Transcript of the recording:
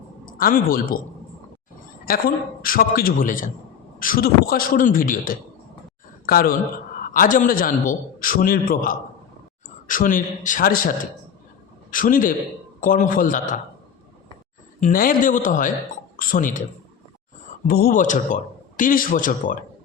আমি বলবো। এখন সব কিছু ভুলে যান, শুধু ফোকাস করুন ভিডিওতে, কারণ আজ আমরা জানব শনির প্রভাব, শনির সাড়ে সাতি। শনিদেব কর্মফলদাতা, ন্যায়ের দেবতা হয় শনিদেব। বহু বছর পর, 30 বছর পর।